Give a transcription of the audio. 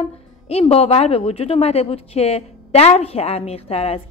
این باور به وجود اومده بود که درک عمیق‌تر از